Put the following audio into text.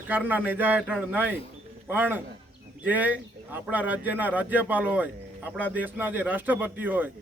સરકારના નેજા હેઠળ નહીં, પણ જે આપણા રાજ્યના રાજ્યપાલ હોય, આપણા દેશના જે રાષ્ટ્રપતિ હોય.